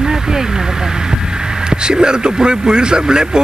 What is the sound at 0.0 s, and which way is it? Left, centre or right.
Vehicle, centre.